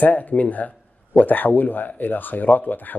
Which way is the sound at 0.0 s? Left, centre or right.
Left.